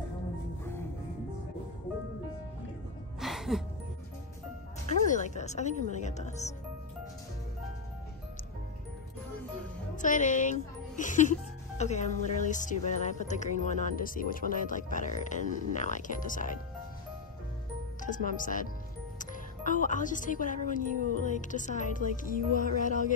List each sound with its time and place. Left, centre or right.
3.2 s music: centre
4.8 s speech: left
10.0 s music: left
18.0 s music: left
19.1 s speech: left
21.2 s music: left